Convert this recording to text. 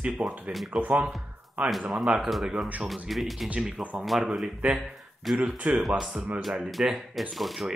Portu ve mikrofon. Aynı zamanda arkada da görmüş olduğunuz gibi ikinci mikrofon var. Böylelikle gürültü bastırma özelliği de Escort Joy.